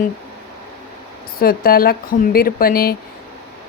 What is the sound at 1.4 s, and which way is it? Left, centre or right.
Speech, left.